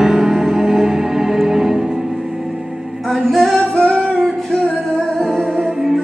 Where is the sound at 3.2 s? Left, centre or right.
Centre.